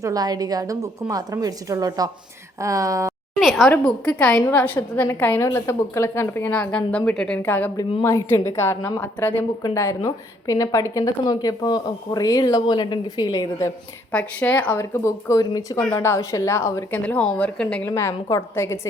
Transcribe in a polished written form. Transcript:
ID കാർഡും ബുക്കും മാത്രം മേടിച്ചിട്ടുള്ളൂ കേട്ടോ. പിന്നെ ആ ഒരു ബുക്ക് കഴിഞ്ഞ പ്രാവശ്യത്തെ തന്നെ കഴിഞ്ഞ കൊല്ലത്തെ ബുക്കുകളൊക്കെ കണ്ടപ്പോൾ ഞാൻ ആകെ അന്തം വിട്ടിട്ട് എനിക്ക് ആകെ ബ്ലിമ്മായിട്ടുണ്ട്. കാരണം അത്രയധികം ബുക്ക് ഉണ്ടായിരുന്നു. പിന്നെ പഠിക്കുന്നതൊക്കെ നോക്കിയപ്പോൾ കുറേ ഉള്ള പോലെ എനിക്ക് ഫീൽ ചെയ്തത്. പക്ഷേ അവർക്ക് ബുക്ക് ഒരുമിച്ച് കൊണ്ടുപോകേണ്ട ആവശ്യമില്ല. അവർക്ക് എന്തെങ്കിലും ഹോംവർക്ക് ഉണ്ടെങ്കിലും മാം കൊടുത്തേക്ക്.